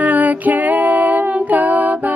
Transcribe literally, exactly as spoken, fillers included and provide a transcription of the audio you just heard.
I can't go back.